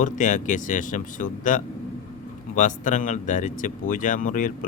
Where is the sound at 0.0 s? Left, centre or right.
Left.